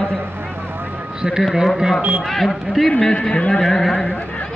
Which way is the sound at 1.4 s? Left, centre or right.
Centre.